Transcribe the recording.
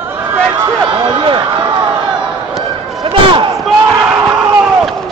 Oh, yeah.